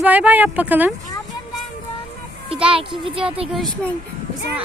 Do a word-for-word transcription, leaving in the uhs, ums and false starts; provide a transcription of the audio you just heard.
Bay bay yap bakalım. Bir dahaki videoda görüşmek üzere.